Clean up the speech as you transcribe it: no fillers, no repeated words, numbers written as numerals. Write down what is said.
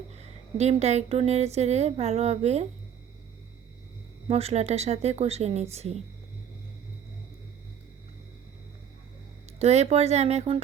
ডিমটা একটু নেড়ে চেড়ে ভালোভাবে মশলাটার সাথে কষিয়ে নিচ্ছি। তো এই পর্যায়ে আমি এখন